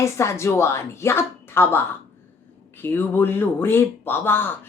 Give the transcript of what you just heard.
এসা জোয়ান ইয়াত থাবা। কেউ বলল, ওরে বাবা,